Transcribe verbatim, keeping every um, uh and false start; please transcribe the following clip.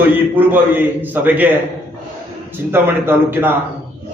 ಈ ಪೂರ್ವಭಾವಿ ಸಭೆಗೆ ಚಿಂತಾಮಣಿ ತಾಲೂಕಿನ.